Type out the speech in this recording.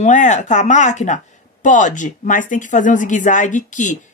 a máquina? Pode, mas tem que fazer um zigue-zague que